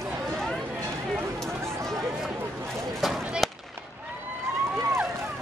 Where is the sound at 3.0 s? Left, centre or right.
Centre.